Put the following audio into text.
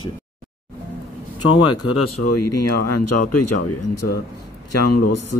装外壳的时候，一定要按照对角原则，将螺丝。